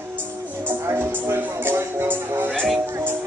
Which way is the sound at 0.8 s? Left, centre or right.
Right.